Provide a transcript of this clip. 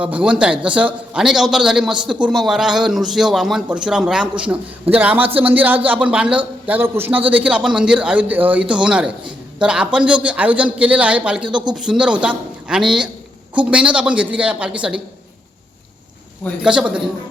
भगवंत आहेत. जसं अनेक अवतार झाले, मत्स्य, कूर्म, वाराह, नृसिंह, वामन, परशुराम, राम, कृष्ण. म्हणजे रामाचं मंदिर आज आपण बांधलं, त्याबरोबर कृष्णाचं देखील आपण मंदिर अयोध्या इथं होणार आहे. तर आपण जो आयोजन केलेलं आहे पालखीचं, तो खूप सुंदर होता आणि खूप मेहनत आपण घेतली का या पालखीसाठी? कशा पद्धतीने?